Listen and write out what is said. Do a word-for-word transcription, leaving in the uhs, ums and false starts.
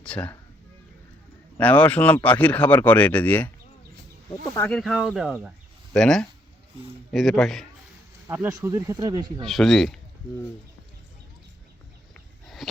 আচ্ছা, না আমি আবার শুনলাম পাখির খাবার করে এটা দিয়ে। ও তো পাখির খাওয়াও দেওয়া যায়, তাই না? এই যে পাখি। আপনার সুজির ক্ষেত্রে বেশি হয়। সুজি। হুম।